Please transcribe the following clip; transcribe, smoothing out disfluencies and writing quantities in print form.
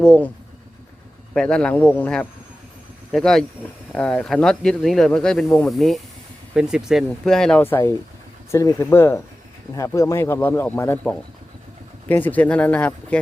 วง แปะด้านหลังวงนะครับ แล้วก็ ขันน็อตยึดตรงนี้เลยมันก็เป็นวงแบบนี้เป็น 10 เซนเพื่อให้เราใส่เซรามิกไฟเบอร์นะครับเพื่อไม่ให้ความร้อนมันออกมาด้านปล่อง เพียง 10 เซนเท่านั้นนะครับแค่